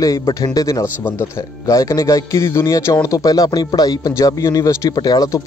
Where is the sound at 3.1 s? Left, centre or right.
Left.